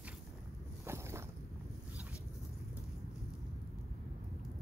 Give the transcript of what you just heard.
(no speech)